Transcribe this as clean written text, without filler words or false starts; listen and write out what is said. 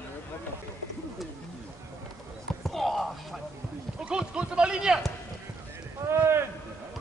Oh, Scheiße. Und gut, gut über Linie!